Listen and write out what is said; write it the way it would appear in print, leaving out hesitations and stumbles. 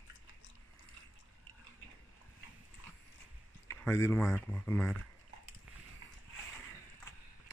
Hai de lumea acum, că nu mai are.